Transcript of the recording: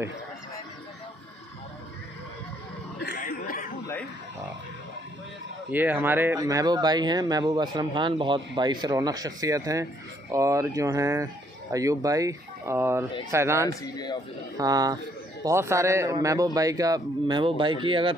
ये हमारे महबूब भाई हैं, महबूब असलम ख़ान, बहुत भाई से रौनक शख्सियत हैं। और जो हैं अयूब भाई और फैज़ान, हाँ बहुत सारे महबूब भाई की अगर।